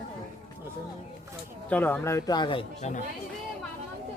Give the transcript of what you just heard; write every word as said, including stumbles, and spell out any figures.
চলো আমরা একটু আগাই, জানো।